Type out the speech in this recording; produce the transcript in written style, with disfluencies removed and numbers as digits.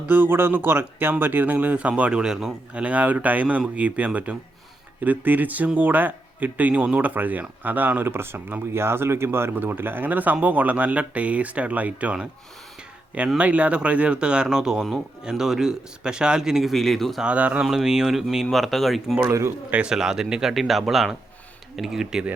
അത് കൂടെ ഒന്ന് കുറയ്ക്കാൻ പറ്റിയിരുന്നെങ്കിൽ സംഭവം അടിപൊളിയായിരുന്നു. അല്ലെങ്കിൽ ആ ഒരു ടൈം നമുക്ക് കീപ്പ് ചെയ്യാൻ പറ്റും. ഇത് തിരിച്ചും കൂടെ ഇട്ട് ഇനി ഒന്നുകൂടെ ഫ്രൈ ചെയ്യണം, അതാണ് ഒരു പ്രശ്നം. നമുക്ക് ഗ്യാസിൽ വെക്കുമ്പോൾ ആ ഒരു ബുദ്ധിമുട്ടില്ല. അങ്ങനെ ഒരു സംഭവം കൊള്ളാം, നല്ല ടേസ്റ്റായിട്ടുള്ള ഐറ്റമാണ്. എണ്ണ ഇല്ലാതെ ഫ്രൈ ചെയ്തെടുത്ത കാരണമോ തോന്നുന്നു, എന്തോ ഒരു സ്പെഷ്യാലിറ്റി എനിക്ക് ഫീൽ ചെയ്തു. സാധാരണ നമ്മൾ മീൻ വറുത്ത കഴിക്കുമ്പോഴുള്ളൊരു ടേസ്റ്റല്ല, അതിനെക്കാട്ടിയും ഡബിളാണ് എനിക്ക് കിട്ടിയത്.